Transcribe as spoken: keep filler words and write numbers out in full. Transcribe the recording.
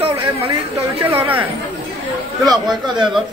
Em mà đi đâu chết rồi này. Cái là quay cái này.